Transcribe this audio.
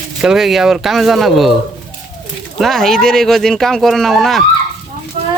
কালকে কি আবার কামে জানাবো না? ঈদের এই কদিন কাম করে না না।